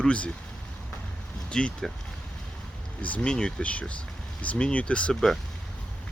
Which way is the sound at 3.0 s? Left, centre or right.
Centre.